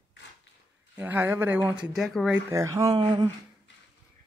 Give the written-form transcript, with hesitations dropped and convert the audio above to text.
You know, however they want to decorate their home.